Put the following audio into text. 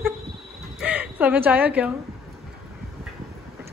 समझ आया क्या?